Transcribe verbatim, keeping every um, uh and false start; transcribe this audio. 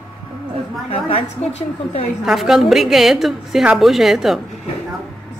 Já tá discutindo com teu irmão. Tá ficando briguento, esse rabugento, ó.